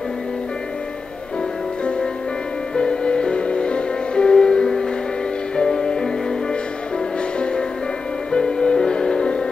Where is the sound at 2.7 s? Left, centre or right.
Left.